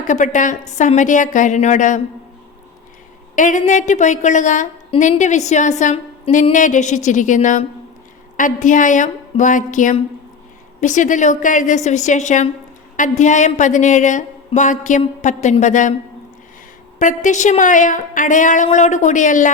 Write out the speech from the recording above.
പ്പെട്ട സമരിയാക്കാരനോട്. എഴുന്നേറ്റ് പോയിക്കൊള്ളുക, നിന്റെ വിശ്വാസം നിന്നെ രക്ഷിച്ചിരിക്കുന്നു. അധ്യായം വാക്യം. വിശുദ്ധ ലൂക്ക എഴുതിയ സുവിശേഷം അധ്യായം 17 വാക്യം 19. പ്രത്യക്ഷമായ അടയാളങ്ങളോട് കൂടിയല്ല.